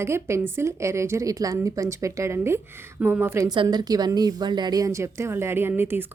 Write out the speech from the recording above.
అలాగే pencil, eraser ఇట్లా అన్నీ పంచిపెట్టాడండి. మా ఫ్రెండ్స్ అందరికీ ఇవన్నీ ఇవ్వాలి డాడీ అని చెప్తే వాళ్ళ డాడీ అన్నీ తీసుకు.